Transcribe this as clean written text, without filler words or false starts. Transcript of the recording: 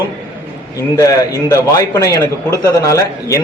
இந்த வாய்ப்பினை எனக்கு கொடுத்ததுனால.